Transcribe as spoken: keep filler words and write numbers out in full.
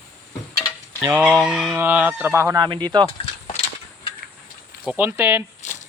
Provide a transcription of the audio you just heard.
Yung ah, trabaho namin dito. Kukontent.